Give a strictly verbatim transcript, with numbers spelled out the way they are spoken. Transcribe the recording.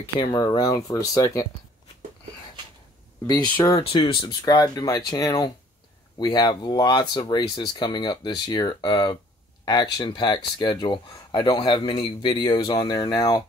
Camera around for a second. Be sure to subscribe to my channel. We have lots of races coming up this year, uh, action-packed schedule. I don't have many videos on there now.